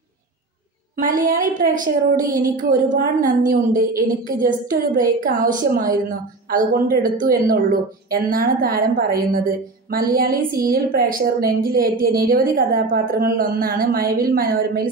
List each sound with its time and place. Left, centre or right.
1.0 s a woman's voice: right